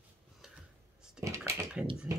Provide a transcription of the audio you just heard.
Stick a couple of pins in.